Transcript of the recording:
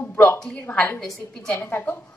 ব্রকলির ভালো রেসিপি জেনে থাকো।